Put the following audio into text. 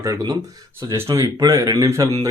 మాట్లాడుకుందాం. So just ఇప్పుడే 2 నిమిషాల ముందు.